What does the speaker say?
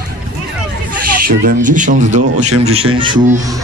70 do 80.